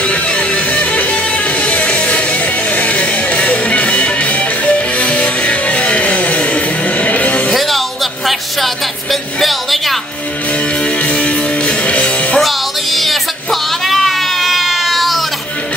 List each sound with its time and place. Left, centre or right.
0.0 s music: left
7.5 s a sound: centre
11.1 s music: left
12.4 s music: centre